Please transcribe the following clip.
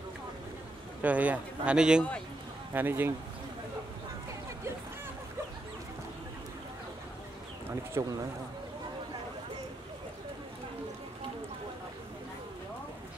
ចុះអានេះយើងអានេះភ្ជុំណា។